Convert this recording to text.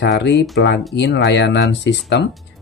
Cari plugin layanan sistem.